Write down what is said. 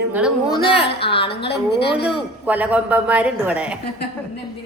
നിങ്ങള് മൂന്ന് ആണുങ്ങൾ മൂന്ന് കൊലകൊമ്പന്മാരുണ്ട് ഇവിടെ.